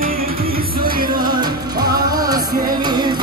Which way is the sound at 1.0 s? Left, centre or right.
Right.